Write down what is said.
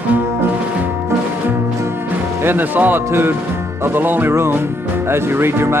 In the solitude of the lonely room, as you read your